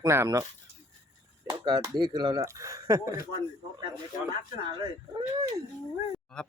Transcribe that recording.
น้ำเนาะ เดี๋ยวก็ดีขึ้นแล้วล่ะ โอ้ยก่อนเขาแป๊บเดียวนักขนาดเลย ครับ